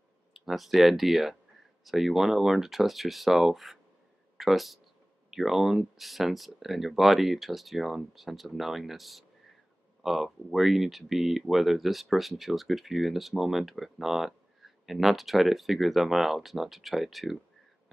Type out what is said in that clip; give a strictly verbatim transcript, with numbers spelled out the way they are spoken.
That's the idea. So you want to learn to trust yourself, trust your own sense and your body, trust your own sense of knowingness of where you need to be, whether this person feels good for you in this moment or if not, and not to try to figure them out, not to try to